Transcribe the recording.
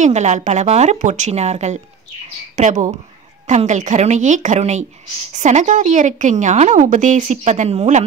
பலவாறு போற்றினார்கள். பிரபு, தங்கள் கருணையே கருணை. சனகாதியருக்கு ஞான உபதேசிப்பதன் மூலம்